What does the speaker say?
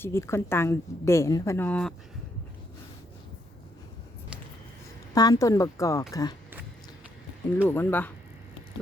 ชีวิตคนต่างแดนพะเนาะ ผ่านต้นบักกอกค่ะ เห็นลูกมันบ่?